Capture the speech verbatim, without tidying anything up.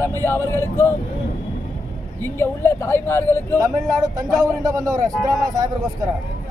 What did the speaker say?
சித்தராமையா அவர்களுக்கும் இங்க உள்ள தாய்மார்களுக்கும் ತಮಿಳುನಾಡು ತಂಜಾವೂರಿಂದ ಬಂದವರ ಸಿದ್ದರಾಮಯ್ಯ ಸಾಹೇಬರಿಗೋಸ್ಕರ.